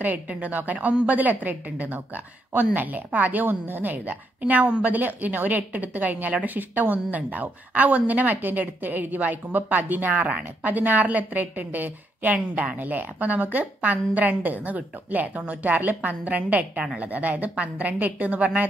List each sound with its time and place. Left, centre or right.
0.0 s a woman's voice: right